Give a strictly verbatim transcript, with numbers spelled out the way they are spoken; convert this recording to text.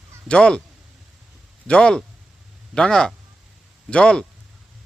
জল, জল, ডাঙা, জল।